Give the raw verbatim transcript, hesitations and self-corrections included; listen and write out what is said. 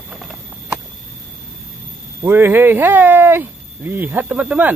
Wehehe, lihat teman-teman.